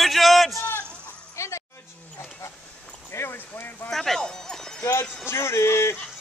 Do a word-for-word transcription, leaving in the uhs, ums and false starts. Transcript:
Judge! Stop it. Judge Judy.